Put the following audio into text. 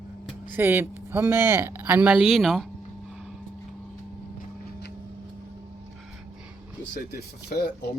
C'est พระแม่อันมารีเนาะ Ça a été fait en